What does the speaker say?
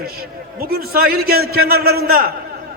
Bugün sahil kenarlarında.